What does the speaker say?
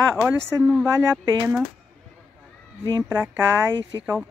Olha se não vale a pena vir pra cá e ficar um